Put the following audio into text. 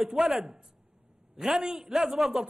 اتولد غني لازم أفضل.